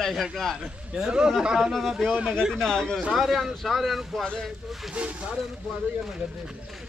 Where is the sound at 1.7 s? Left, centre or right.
Centre.